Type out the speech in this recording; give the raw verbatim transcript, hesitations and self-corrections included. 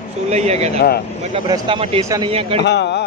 સોલૈયા ગયા હતા. હા. મતલબ રસ્તામાં સ્ટેશન અહીંયા કરી? હા.